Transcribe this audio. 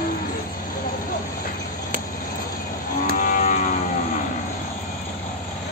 (no speech)